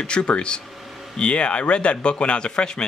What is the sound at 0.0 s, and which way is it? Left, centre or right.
Speech, left.